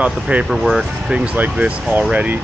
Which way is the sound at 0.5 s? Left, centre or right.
Centre.